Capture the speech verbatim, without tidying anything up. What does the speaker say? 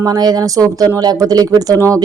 మనం ఏదైనా సోప్తోనో లేకపోతే లిక్విడ్తోనో.